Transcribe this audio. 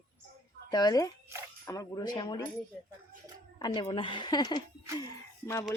তাহলে আমার বুড়ো শ্যামলি আর নেবো না। মা বলে।